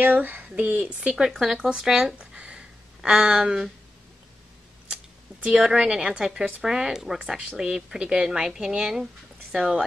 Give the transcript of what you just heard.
The Secret Clinical Strength deodorant and antiperspirant works actually pretty good in my opinion. So.